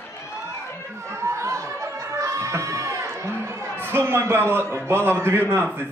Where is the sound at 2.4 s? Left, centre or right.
Right.